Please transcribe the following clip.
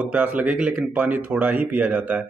प्यास लगेगी, लेकिन पानी थोड़ा ही पिया जाता है।